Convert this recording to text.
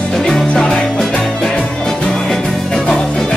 The people try, but that man of crime. Because